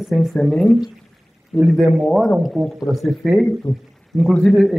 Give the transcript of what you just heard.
Sem semente, ele demora um pouco para ser feito. Inclusive,